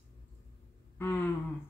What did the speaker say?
Mmm.